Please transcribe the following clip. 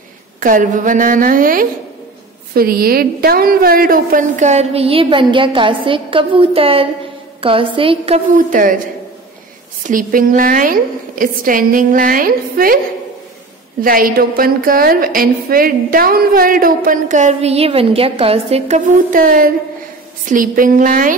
Curve बनाना है, फिर ये downward open curve. ये बन गया क से कबूतर, क से कबूतर। Sleeping line, standing line, फिर right open curve and फिर downward open curve. ये बन गया क से कबूतर। Sleeping line.